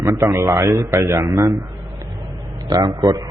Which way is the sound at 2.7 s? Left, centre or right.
Right.